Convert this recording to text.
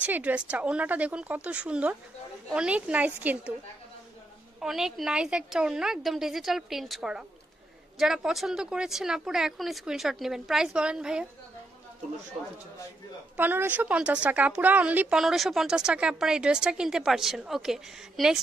এই ড্রেসটা। ওড়নাটা দেখুন কত সুন্দর, অনেক নাইস কিন্তু, অনেক নাইস একটা ওড়না, একদম ডিজিটাল প্রিন্ট করা। যারা পছন্দ করেছেন আপুরা এখন স্ক্রিনশট নেবেন। প্রাইস বলেন ভাইয়া। 1550 টাকা আপুরা, অনলি 1550 টাকা আপনারা এই ড্রেসটা কিনতে পারছেন। ওকে, নেক্সট।